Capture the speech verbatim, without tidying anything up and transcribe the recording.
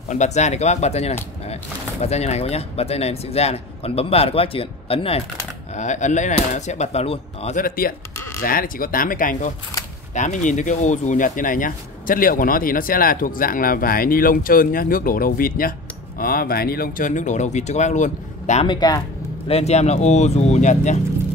Còn bật ra thì các bác bật ra như này. Đấy, bật ra như này các bác nhá, bật ra như này nó sẽ ra này. Còn bấm vào thì các bác chỉ cần ấn này. Đấy, ấn lấy này nó sẽ bật vào luôn. Đó, rất là tiện. Giá thì chỉ có tám mươi cành thôi. tám mươi nghìn cho cái ô dù Nhật như này nhá. Chất liệu của nó thì nó sẽ là thuộc dạng là vải ni lông trơn nhá, nước đổ đầu vịt nhá. Đó, vải ni lông trơn nước đổ đầu vịt cho các bác luôn. tám mươi k. Lên cho em là ô dù Nhật nhá.